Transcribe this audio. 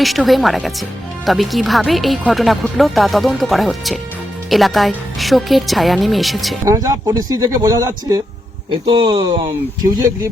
পিষ্ট হয়ে মারা গেছে। তবে কিভাবে এই ঘটনা ঘটল তা তদন্ত করা হচ্ছে। এলাকায় শোকের ছায়া নেমে এসেছে। হ্যাঁ, যা পরিস্থিতি দেখে বোঝা যাচ্ছে এ তো ফিউজে গ্রিপ।